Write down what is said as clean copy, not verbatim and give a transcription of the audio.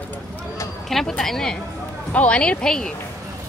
Can I put that in there? Oh, I need to pay you.